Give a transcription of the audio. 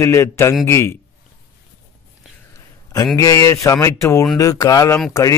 தங்கி அங்கேயே சமைத்து உண்டு காலம்.